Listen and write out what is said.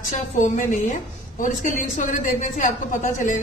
अच्छा फॉर्म में नहीं है। और इसके लीव्स वगैरह देखने से आपको पता चलेगा।